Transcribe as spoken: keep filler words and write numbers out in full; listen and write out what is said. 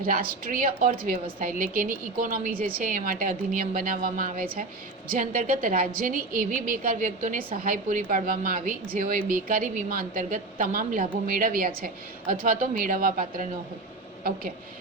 રાષ્ટ્રીય અર્થવ્યવસ્થા એટલે કે એની ઇકોનોમી જે છે એ માટે અધિનિયમ બનાવવામાં આવે છે, જે અંતર્ગત રાજ્યની એવી બેકાર વ્યક્તિઓને સહાય પૂરી પાડવામાં આવી જેઓએ બેકારી વીમા અંતર્ગત તમામ લાભો મેળવ્યા છે અથવા તો મેળવવા પાત્ર ન હોય. ઓકે.